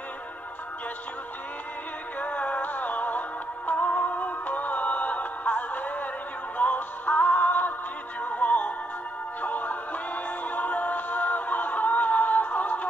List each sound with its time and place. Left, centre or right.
2.1 s music: left